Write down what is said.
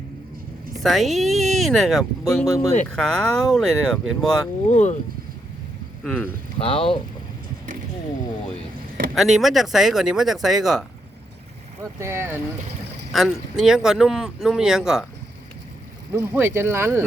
ใสนะครับ เบิ่งเบิ่งเบิ่งขาวเลยนะครับ เห็นบ่ โอ้ย ขาว โอ้ย อันนี้มาจากไสก่อนนี่มาจากไสก่อน มาแต่อัน อันนี้ยังก่อนนุ่มนุ่มอิหยังก่อน นุ่มห้วยจันลัน